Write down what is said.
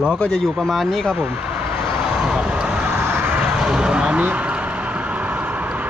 ล้อก็จะอยู่ประมาณนี้ครับผม นะครับ จะอยู่ประมาณนี้